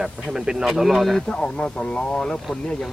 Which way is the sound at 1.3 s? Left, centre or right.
Left.